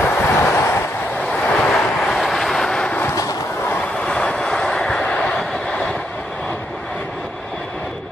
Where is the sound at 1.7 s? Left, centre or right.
Centre.